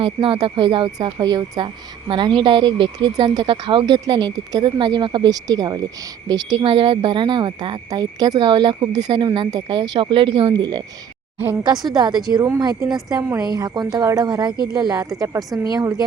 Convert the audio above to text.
माहीत नव्हता खंय जावचा खंय येवचा. मनान ही डायरेक्ट बेकरीत जावन तेका खावक घेतल्यानी तितक्यातच माझी माका बेश्टी गावली. बेश्टीक माझ्या बाय बरा नाही होता, ता इतक्याच गावला खूप दिसांनी म्हणून तेका एक चॉकलेट घेऊन दिलंय. हेंका सुद्धा त्याची रूम माहिती नसल्यामुळे ह्या कोणता बावडा भरा किल्लेला त्याच्यापासून मी हुडग्या.